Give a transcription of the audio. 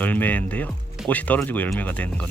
열매인데요. 꽃이 떨어지고 열매가 된 건데.